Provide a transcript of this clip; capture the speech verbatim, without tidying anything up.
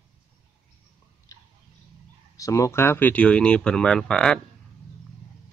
Semoga video ini bermanfaat.